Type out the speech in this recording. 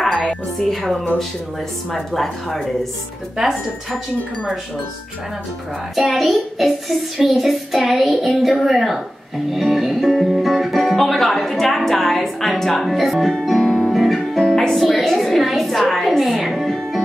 We'll see how emotionless my black heart is. The best of touching commercials. Try not to cry. Daddy is the sweetest daddy in the world. Oh my god, if the dad dies, I'm done. I swear to you, if he dies. Superman.